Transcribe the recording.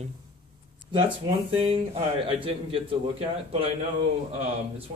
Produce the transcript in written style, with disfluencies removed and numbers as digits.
That's one thing I didn't get to look at, but I know it's one.